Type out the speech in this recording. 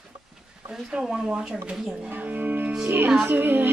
I'm just gonna want to watch our video now.